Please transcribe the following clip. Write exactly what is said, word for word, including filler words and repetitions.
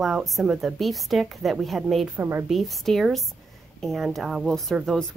Out some of the beef stick that we had made from our beef steers, and uh, we'll serve those.